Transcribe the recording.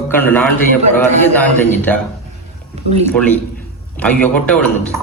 நான் செய்ய போகிற தான் செஞ்சிட்டா. புளி. ஐயோ, கொட்டை விழுந்துட்டு.